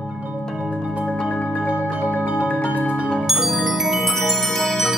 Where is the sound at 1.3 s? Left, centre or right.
Left.